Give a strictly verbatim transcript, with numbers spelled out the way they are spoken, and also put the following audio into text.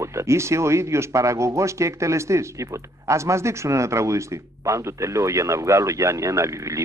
Είσαι ο ίδιος παραγωγός και εκτελεστής. Τίποτα. Ας μας δείξουν ένα τραγουδιστή. Πάντοτε λέω, για να βγάλω, Γιάννη, ένα βιβλίο.